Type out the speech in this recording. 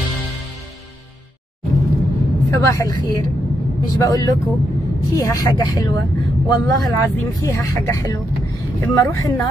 صباح الخير. مش بقول لكم فيها حاجة حلوة؟ والله العظيم فيها حاجة حلوة. اما أروح النهارده.